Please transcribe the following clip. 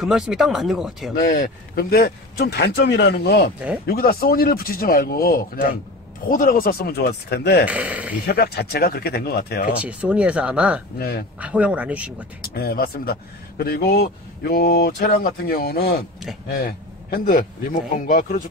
그 말씀이 딱 맞는 것 같아요. 네. 근데 좀 단점이라는 건 여기다 소니를 붙이지 말고 그냥 포드라고 썼으면 좋았을 텐데 이 협약 자체가 그렇게 된 것 같아요. 그치. 소니에서 아마 허용을 안 해주신 것 같아요. 네, 맞습니다. 그리고 요 차량 같은 경우는 네, 핸들 리모컨과 크루즈.